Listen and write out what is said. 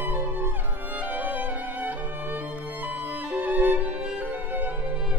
(no speech)